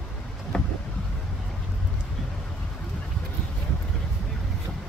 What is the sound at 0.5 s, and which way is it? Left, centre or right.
Boat, centre.